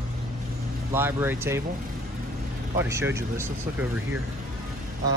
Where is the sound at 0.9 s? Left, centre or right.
Centre.